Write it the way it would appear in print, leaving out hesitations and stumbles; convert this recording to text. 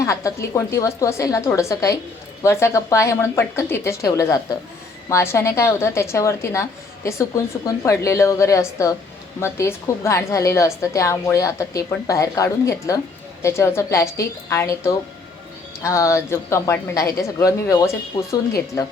हातातली कोणती वस्तू असेल ना, थोडंसं काही वरचा कप्पा आहे म्हणून पटकन तिथेच ठेवलं जातं. मग अशाने काय होतं, त्याच्यावरती ना ते सुकून सुकून पडलेलं वगैरे असतं, मग तेच खूप घाण झालेलं असतं. त्यामुळे आता ते पण बाहेर काढून घेतलं. त्याच्यावरचं प्लॅस्टिक आणि तो जो कंपार्टमेंट आहे ते सगळं मी व्यवस्थित पुसून घेतलं.